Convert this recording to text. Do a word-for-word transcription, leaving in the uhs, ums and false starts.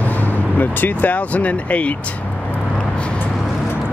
The two thousand eight.